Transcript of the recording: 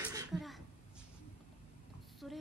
だから。それ。